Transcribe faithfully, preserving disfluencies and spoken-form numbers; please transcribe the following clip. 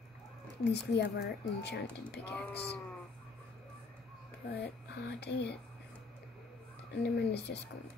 At least we have our enchanted pickaxe. But, ah, oh, dang it. The Enderman is just going to